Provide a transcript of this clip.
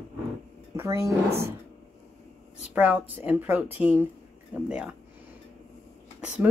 Greens, sprouts, and protein. Yeah.